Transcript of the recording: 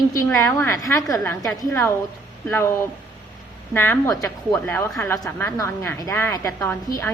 จริงๆแล้วอ่ะถ้าเกิดหลังจากที่เรา น้ำหมดจากขวดแล้วอะค่ะ เราสามารถนอนหงายได้ แต่ตอนที่เอา